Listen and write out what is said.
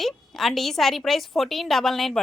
And ఈ sari price 1499.